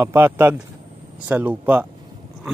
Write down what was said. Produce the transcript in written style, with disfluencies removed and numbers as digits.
Patag sa lupa.